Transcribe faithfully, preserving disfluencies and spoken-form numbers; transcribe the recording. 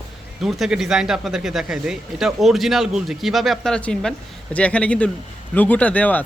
দূর থেকে ডিজাইনটা আপনাদেরকে দেখাই দেই। এটা অরিজিনাল গুলজি। কীভাবে আপনারা চিনবেন? যে এখানে কিন্তু লোগোটা দেওয়া আছে।